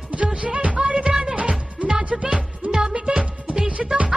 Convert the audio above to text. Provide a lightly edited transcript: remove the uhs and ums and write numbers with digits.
जोश है और जान है, ना झुके ना मिटे देश तो।